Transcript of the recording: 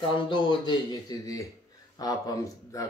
Cam două degete de apă, dacă.